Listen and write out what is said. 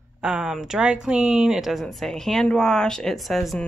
Dry clean. It doesn't say hand wash. It says